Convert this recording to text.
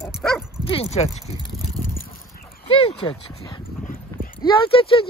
Kinčačky. Kinčačky. Ja to.